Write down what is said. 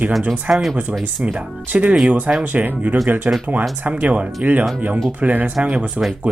기간 중 사용해 볼 수가 있습니다. 7일 이후 사용 시엔 유료 결제를 통한 3개월, 1년 영구 플랜을 사용해 볼 수가 있고요.